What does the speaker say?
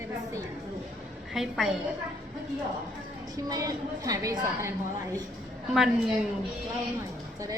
4 ให้8 ที่ไม่หายไปอีก2คะแนนเพราะอะไร มัน เล่าหน่อยจะได้